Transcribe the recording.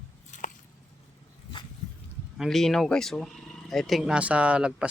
Ang linaw guys oh. I think nasa lagpas.